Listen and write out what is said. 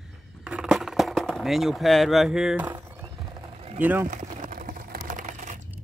Manual pad right here, you know.